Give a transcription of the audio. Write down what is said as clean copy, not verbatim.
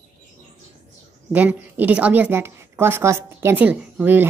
Then it is obvious that cos cos cancel, we will